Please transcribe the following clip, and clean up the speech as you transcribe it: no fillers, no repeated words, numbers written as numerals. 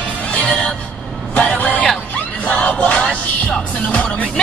Give it up right away. Go. Car wash. Sharks in the water make.